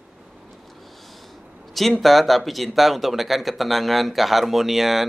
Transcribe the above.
Cinta, tapi cinta untuk menekan ketenangan, keharmonian,